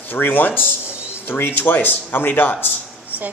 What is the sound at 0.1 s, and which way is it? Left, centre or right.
Speech, left.